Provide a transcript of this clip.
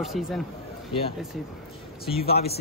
Season. Yeah. Let's see. So you've obviously